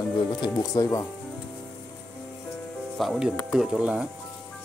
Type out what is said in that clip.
Mọi người có thể buộc dây vào, tạo cái điểm tựa cho lá.